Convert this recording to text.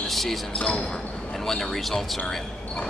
The season's over and when the results are in.